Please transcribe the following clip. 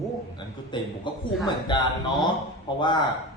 นั้นก็เต็มผมก็คุ้มเหมือนกันเนาะเพราะว่า